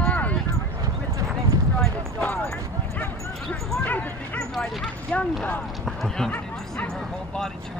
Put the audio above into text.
Hard with the big strided dog. It's hard with a big strided young dog. Yeah, did you see her whole body turn?